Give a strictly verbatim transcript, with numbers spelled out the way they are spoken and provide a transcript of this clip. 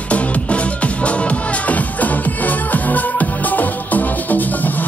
(no speech)